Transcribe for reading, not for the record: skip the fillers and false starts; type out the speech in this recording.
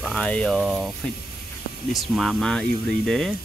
I feed this mama every day.